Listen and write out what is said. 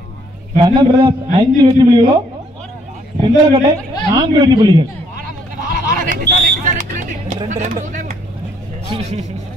Kannan brothers 5 வெற்றி புள்ளிகளும் சிந்தலக்கடை 4 வெற்றி புள்ளிகள்.